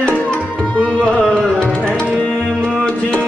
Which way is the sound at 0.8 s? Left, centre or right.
Left.